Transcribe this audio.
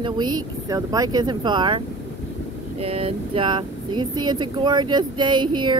The week, so the bike isn't far. And you can see it's a gorgeous day here.